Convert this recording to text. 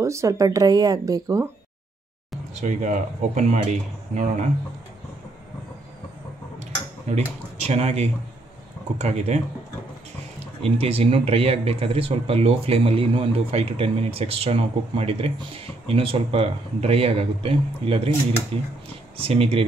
ಸ್ವಲ್ಪ ಡ್ರೈ ಆಗಬೇಕು. ಸೊ ಈಗ ಓಪನ್ ಮಾಡಿ ನೋಡೋಣ. ನೋಡಿ, ಚೆನ್ನಾಗಿ ಕುಕ್ ಆಗಿದೆ. ಇನ್ ಕೇಸ್ ಇನ್ನೂ ಡ್ರೈ ಆಗಬೇಕಾದ್ರೆ ಸ್ವಲ್ಪ ಲೋ ಫ್ಲೇಮಲ್ಲಿ ಇನ್ನೂ ಒಂದು 5 to 10 minutes extra ನಾವು ಕುಕ್ ಮಾಡಿದರೆ ಇನ್ನೂ ಸ್ವಲ್ಪ ಡ್ರೈ ಆಗುತ್ತೆ. ಇಲ್ಲಾಂದರೆ ಈ ರೀತಿ ಸೆಮಿ ಗ್ರೇವಿ.